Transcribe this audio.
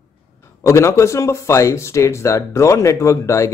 Okay, now question number 5 states that draw network diagram.